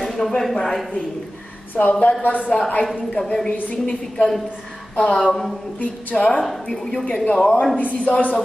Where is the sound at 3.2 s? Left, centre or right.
Left.